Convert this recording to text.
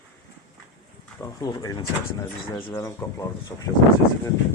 Daxil oluq evin içərisinə, əziz izləyicilərim, qapıları da çox gözəl seçilib.